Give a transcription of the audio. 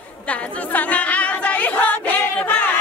दाजुसँग आजै हो भेट।